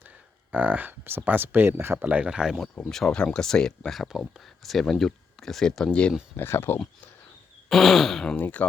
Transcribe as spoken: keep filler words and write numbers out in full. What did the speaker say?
อ่าสปาสเปซนะครับ อะไรก็ถ่ายหมด ผมชอบทำเกษตรนะครับ ผมเกษตรวันหยุดเกษตรตอนเย็นนะครับผม นี่ก็